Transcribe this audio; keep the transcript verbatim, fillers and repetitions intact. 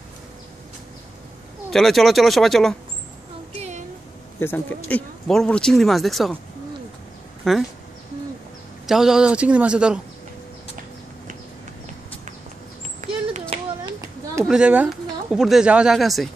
চলো চলো চলো সবাই চলো। এই বড় বড় চিংড়ি মাছ দেখছো? হ্যাঁ যাও যাও যাও, চিংড়ি মাছে ধরো। উপরে যাবা, উপর দিয়ে যাওয়া জায়গা আছে।